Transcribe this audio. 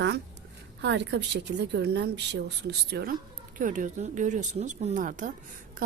Harika bir şekilde görünen bir şey olsun istiyorum. Görüyorsunuz bunlar da.